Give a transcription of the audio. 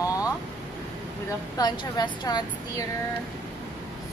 Mall with a bunch of restaurants, theater.